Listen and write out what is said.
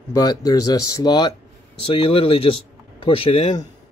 But there's a slot, so you literally just push it in.